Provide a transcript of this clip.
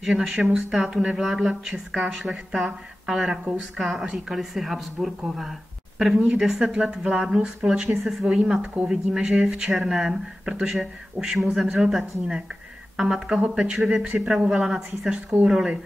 Že našemu státu nevládla česká šlechta, ale rakouská a říkali si Habsburkové. Prvních 10 let vládnul společně se svojí matkou, vidíme, že je v černém, protože už mu zemřel tatínek. A matka ho pečlivě připravovala na císařskou roli.